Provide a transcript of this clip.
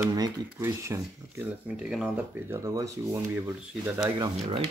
Make equation. Okay, let me take another page, otherwise you won't be able to see the diagram here, right?